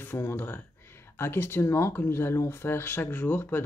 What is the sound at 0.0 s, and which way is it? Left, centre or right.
Speech, left.